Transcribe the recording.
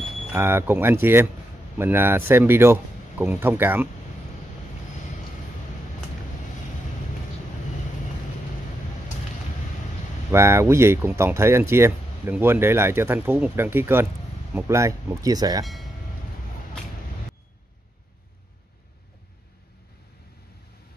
Cùng anh chị em mình xem video cùng thông cảm. Và quý vị cùng toàn thể anh chị em đừng quên để lại cho Thanh Phú một đăng ký kênh, một like, một chia sẻ.